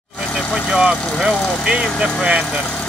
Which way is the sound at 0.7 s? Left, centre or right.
Centre.